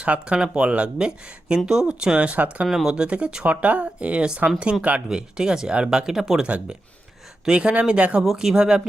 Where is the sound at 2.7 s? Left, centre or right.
Centre.